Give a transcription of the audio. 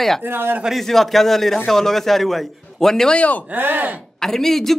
In adeer fariisi baad kaadada la yidhi, halka waa looga saari waayey. War nimayow, arrimihii.